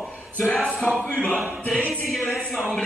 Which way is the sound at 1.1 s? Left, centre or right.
Left.